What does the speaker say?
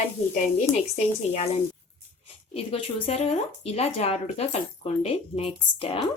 Heat అయింది. Next ఏం చేయాలంటే ఇదిగో చూసారు కదా, ఇలా జారుడుగా కలుపుకోండి. నెక్స్ట్.